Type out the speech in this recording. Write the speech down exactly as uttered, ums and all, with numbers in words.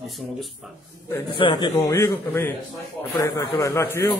Em cima dos patos. A gente encerra aqui com o Igor, também representando aqui o Legislativo.